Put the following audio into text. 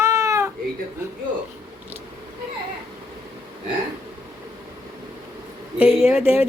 এইটা খুঁজছো? হ্যাঁ। এই দেবে দেবে।